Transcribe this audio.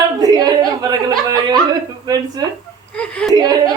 ಬರಗಲ್ಲ friends.